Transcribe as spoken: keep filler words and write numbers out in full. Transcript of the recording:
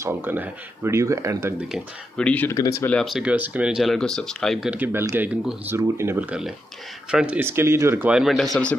Solve करना है। Video के एंड तक देखें। वीडियो शुरू करने से पहले आपसे रिक्वेस्ट है कि मेरे चैनल को सब्सक्राइब करके बेल के आइकन को ज़रूर इनेबल कर लें। फ्रेंड्स, इसके लिए जो रिक्वायरमेंट है, सबसे।